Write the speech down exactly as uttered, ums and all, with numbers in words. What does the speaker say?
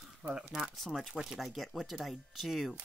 Well, not so much what did I get, what did I do?